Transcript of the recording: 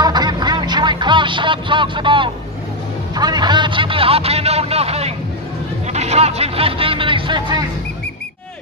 Utopian future which Klaus Schwab talks about. 2030, you'll be happy and know nothing. You'll be trapped in 15-minute cities.